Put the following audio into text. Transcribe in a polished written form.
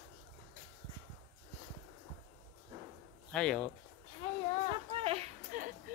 Ayo. Ayo. Capek.